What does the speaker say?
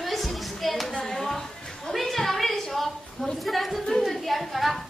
無視してんだよ。揉めちゃダメでしょ。もういつだってブンブンってやるから。